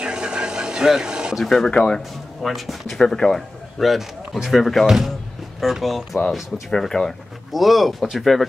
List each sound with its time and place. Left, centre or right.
0.0 s vehicle: centre
1.4 s speech: centre
2.4 s speech: centre
3.8 s speech: centre